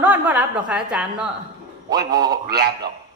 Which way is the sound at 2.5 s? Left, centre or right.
Right.